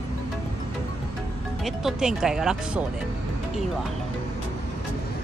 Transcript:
ベッド展開が楽そうでいいわ。